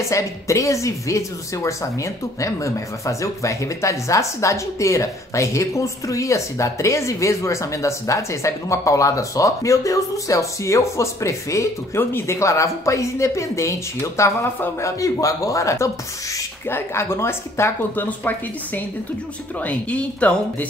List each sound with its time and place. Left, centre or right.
0.1 s a woman's voice: left
12.0 s a woman's voice: left
19.6 s speech: centre